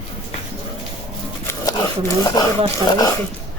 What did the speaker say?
সুন্দর করে বাসা হয়েছে।